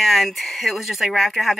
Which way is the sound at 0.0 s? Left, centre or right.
Centre.